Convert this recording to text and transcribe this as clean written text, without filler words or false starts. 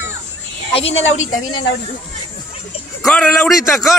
Ahí viene Laurita, viene Laurita. ¡Corre, Laurita, corre!